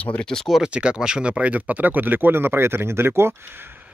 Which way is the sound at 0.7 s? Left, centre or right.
Centre.